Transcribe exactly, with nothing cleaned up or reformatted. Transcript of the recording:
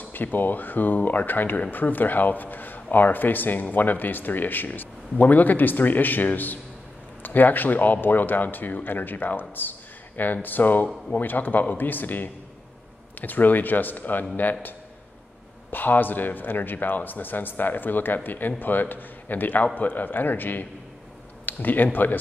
People who are trying to improve their health are facing one of these three issues. When we look at these three issues, they actually all boil down to energy balance. And so when we talk about obesity, it's really just a net positive energy balance in the sense that if we look at the input and the output of energy, the input is